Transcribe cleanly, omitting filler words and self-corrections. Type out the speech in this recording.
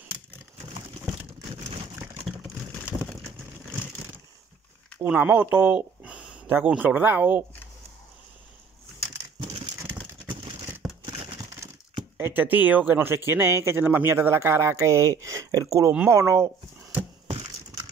Una moto de algún soldado. Este tío que no sé quién es, que tiene más mierda de la cara que el culo un mono.